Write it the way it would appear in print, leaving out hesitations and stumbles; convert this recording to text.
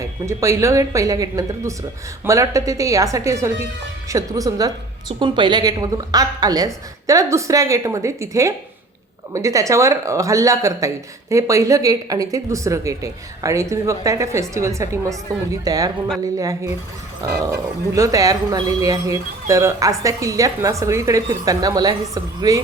म्हणजे पहिलं गेट, पहिल्या गेटनंतर दुसरं. मला वाटतं ते ते यासाठी असेल की शत्रू समजा चुकून पहिल्या गेटमधून आत आल्यास त्याला दुसऱ्या गेटमध्ये तिथे म्हणजे त्याच्यावर हल्ला करता येईल. तर हे पहिलं गेट आणि ते दुसरं गेट आहे. आणि तुम्ही बघताय, त्या फेस्टिवलसाठी मस्त मुली तयार होऊन आलेले आहेत, मुलं तयार होऊन आलेले आहेत. तर आज त्या किल्ल्यात ना सगळीकडे फिरताना मला हे सगळे.